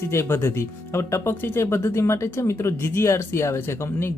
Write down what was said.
સિંચાઈ પદ્ધતિ. હવે ટપક સિંચાઈ પદ્ધતિ માટે છે મિત્રો, જીજીઆરસી આવે છે કંપની.